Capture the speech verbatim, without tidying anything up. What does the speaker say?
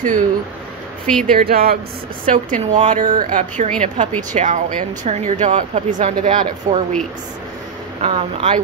To feed their dogs soaked in water, uh, Purina Puppy Chow, and turn your dog puppies onto that at four weeks. Um, I